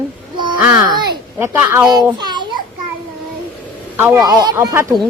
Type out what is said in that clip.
แล้วก็เอา ผ้าถุง